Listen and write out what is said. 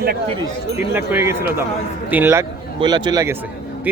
3 লাখ 30, 3 লাখ হয়ে গেছিল দাম। 3 লাখ বইলা চলে গেছে।